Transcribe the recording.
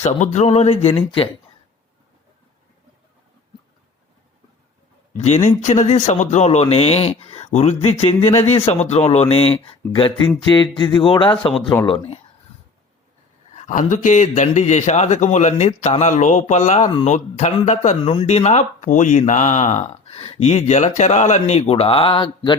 సముద్రంలోనే జనించాయి. జనించినది సముద్రంలోనే, వృద్ధి చెందినది సముద్రంలోనే, గతించేటిది కూడా సముద్రంలోనే. అందుకే దండి జశాదకములన్నీ తన లోపల నుద్దండత నుండినా పోయినా ఈ జలచరాలన్నీ కూడా.